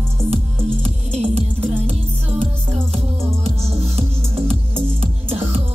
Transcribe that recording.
И нет границ у разговоров.